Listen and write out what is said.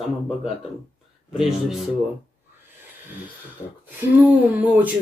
Самым богатым, прежде всего. Так. Ну, мы очень